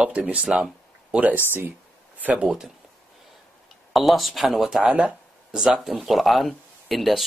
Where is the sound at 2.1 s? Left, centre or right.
Right.